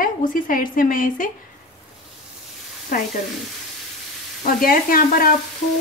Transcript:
उसी साइड से मैं इसे फ्राई करूँगी। और गैस यहाँ पर आप